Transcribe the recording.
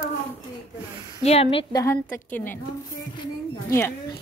Handtekenen. Ja, met de handtekening. Handtekening, dank Ja. U.